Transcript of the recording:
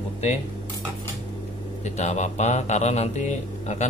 Putih tidak apa-apa karena nanti akan.